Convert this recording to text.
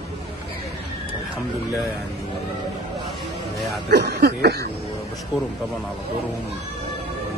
والحمد لله يعني إن هي عدت على خير، وبشكرهم طبعا على دورهم.